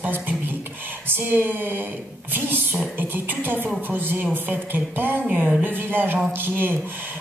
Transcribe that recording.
Public. Ses fils étaient tout à fait opposés au fait qu'elle peigne. Le village entier.